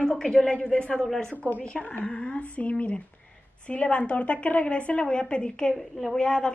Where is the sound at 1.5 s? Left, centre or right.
Left.